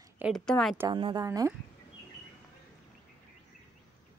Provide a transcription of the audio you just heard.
എടുത്തു മാറ്റാവുന്നതാണ്.